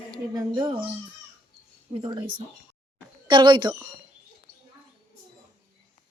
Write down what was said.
ಇದು ನಂದು without ice. ಕರ್ಗೋಯ್ತು.